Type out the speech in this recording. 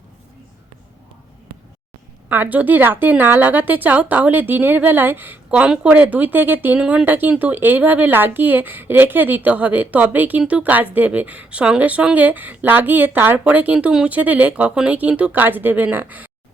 আর যদি রাতে না লাগাতে চাও তাহলে দিনের বেলায় কম করে 2 থেকে 3 ঘন্টা কিন্তু এইভাবে লাগিয়ে রেখে দিতে হবে, তবেই কিন্তু কাজ দেবে। সঙ্গে সঙ্গে লাগিয়ে তারপরে কিন্তু মুছে দিলে কখনোই কিন্তু কাজ দেবে না।